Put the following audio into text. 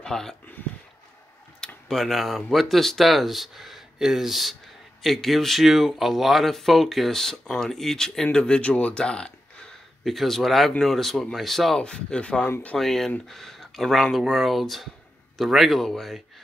Part. But what this does is it gives you a lot of focus on each individual dot. Because what I've noticed with myself, if I'm playing around the world the regular way,